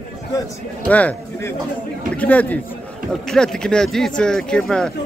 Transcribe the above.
الكناديت، ثلاث كناديت كيما.